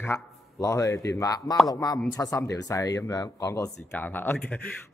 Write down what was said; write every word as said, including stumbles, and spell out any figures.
刻攞佢哋電話，孖六孖五七三條四咁樣講個時間嚇。OK。